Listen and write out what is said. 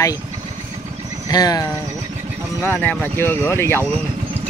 Đây. Hôm đó anh em là chưa rửa đi dầu luôn nè.